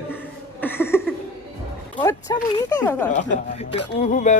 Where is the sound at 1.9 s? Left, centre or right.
Centre.